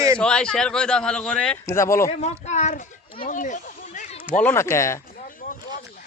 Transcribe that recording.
সবাই শেয়ার করে দাও ভালো করে। নেতা বলো, বলো না কে?